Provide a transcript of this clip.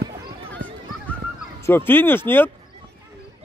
Что, финиш, нет?